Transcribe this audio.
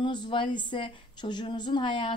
Var ise çocuğunuzun hayatı.